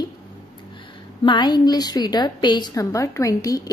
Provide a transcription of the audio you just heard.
My English Reader, page number 28.